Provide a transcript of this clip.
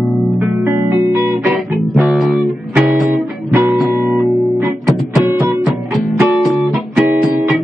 (no speech)